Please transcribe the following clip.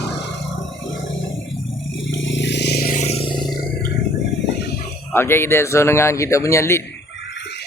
Okey, kita so dengan kita punya lead.